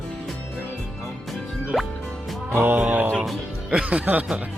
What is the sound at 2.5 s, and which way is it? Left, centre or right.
Music, right.